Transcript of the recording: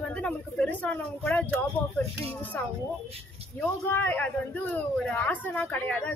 வந்து நம்மளுக்கு பெருசானவங்க கூட ஜாப் ஆஃபருக்கு யூஸ் ஆகும். யோகா அது வந்து ஒரு ஆசனா கிடையாது.